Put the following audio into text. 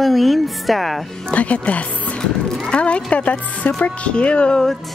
Halloween stuff. Look at this. I like that. That's super cute.